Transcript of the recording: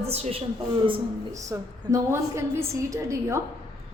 Registration purpose only. So No one can be seated here.